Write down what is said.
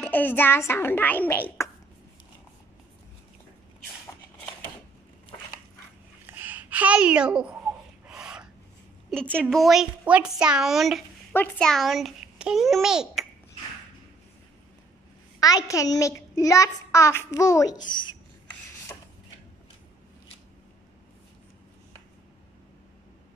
Is the sound I make. Hello, little boy, what sound can you make? I can make lots of voice.